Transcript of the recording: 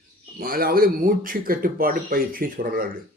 அதாவது மூச்சு கட்டுப்பாடு பயிற்சி சொல்கிறாரு.